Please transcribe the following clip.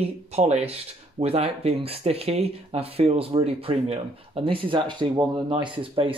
Polished without being sticky and feels really premium. And this is actually one of the nicest base.